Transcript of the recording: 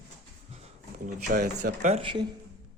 Получається перший.